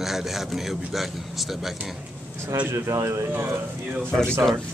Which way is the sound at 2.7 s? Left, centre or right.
Right.